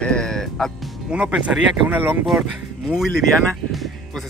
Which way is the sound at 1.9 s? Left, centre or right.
Right.